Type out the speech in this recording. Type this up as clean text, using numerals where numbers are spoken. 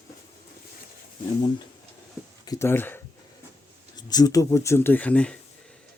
এমন কি তার জুতো পর্যন্ত এখানে।